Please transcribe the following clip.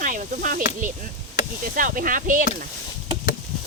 ให้มันซุมเฮาเห็ดเหล็นอีกแต่เช้าไปหาเพนน่ะ